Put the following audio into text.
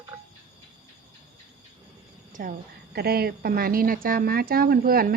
เจ้า ก็ได้ประมาณนี้นะเจ้า มาเจ้าเพื่อนๆ